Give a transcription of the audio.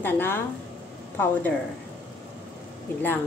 Na powder. Yun lang.